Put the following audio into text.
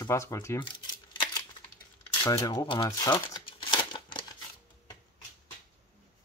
Basketballteam bei der Europameisterschaft.